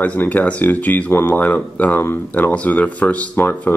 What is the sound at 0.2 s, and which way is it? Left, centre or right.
Speech, left.